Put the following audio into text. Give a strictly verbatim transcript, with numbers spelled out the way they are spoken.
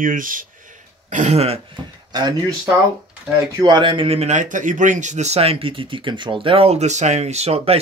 Use a new style uh, Q R M Eliminator. It brings the same P T T control. They're all the same. So basically.